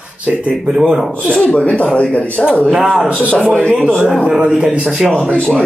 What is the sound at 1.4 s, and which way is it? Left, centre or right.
Speech, left.